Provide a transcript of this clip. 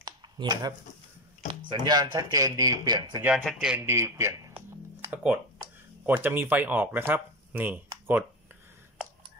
นี่นะครับ สัญญาณชัดเจนดีเปลี่ยน สัญญาณชัดเจนดีเปลี่ยน ถ้ากดจะมีไฟออกนะครับ นี่กด